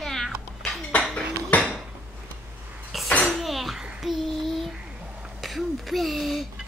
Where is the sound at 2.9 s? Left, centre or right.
Centre.